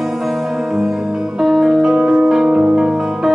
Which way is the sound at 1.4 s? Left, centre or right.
Centre.